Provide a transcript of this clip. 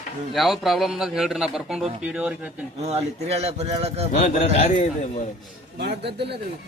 ಯಾವ ಪ್ರಾಬ್ಲಮ್ ಅನ್ನೋದು ಹೇಳ್ರಿ, ನಾ ಬರ್ಕೊಂಡು ಹೋಗಿ PDO ಅವ್ರಿಗೆ ಹೇಳ್ತೀನಿ. ಅಲ್ಲಿ ತಿರುಗಾಡ ಪರಿಯಾಳಕ. ದಾರಿ ಇದೆ.